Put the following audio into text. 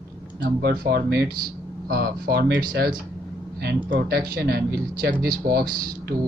Number formats, format cells and protection, and we'll check this box to